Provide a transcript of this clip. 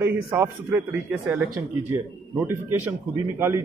ही साफ सुथरे तरीके से इलेक्शन कीजिए, नोटिफिकेशन खुद ही निकाली।